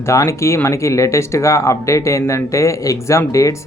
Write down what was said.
దానికి మనకి లేటెస్ట్గా అప్డేట్ ఏంటంటే ఎగ్జామ్ డేట్స్.